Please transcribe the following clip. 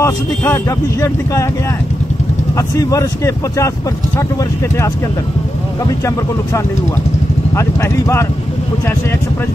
Loss दिखा, deficient दिखाया गया है। 80 वर्ष के, 50 पर 60 वर्ष के इतिहास के अंदर कभी चैम्बर को नुकसान नहीं हुआ। आज पहली बार कुछ ऐसे एक्स।